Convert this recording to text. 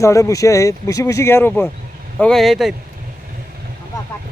झाडं बुशी आहेत, बुशी बुशी घ्या रोपं. हो का, येत आहेत.